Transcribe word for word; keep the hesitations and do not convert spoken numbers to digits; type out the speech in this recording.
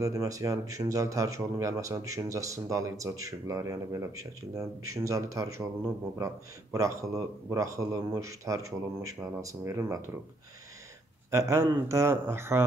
Demək, yəni düşüncəli tərk olunub, yəni məsələn düşüncəsinin dalınca düşüblər, yəni belə bir şəkildə. Yəni, düşüncəli tərk olunub, buraxılı, buraxılmış, tərk olunmuş mənasını verir mətruk. Əəntə.